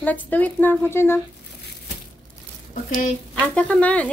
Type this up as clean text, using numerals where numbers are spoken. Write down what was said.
Let's do it now, Hojina. Okay. Ate, come on.